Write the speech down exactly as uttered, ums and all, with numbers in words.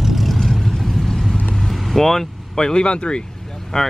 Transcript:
One, wait, leave on three. Yep. All right.